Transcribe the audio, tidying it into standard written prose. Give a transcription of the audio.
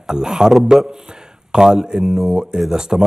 الحرب. قال أنه إذا استمر.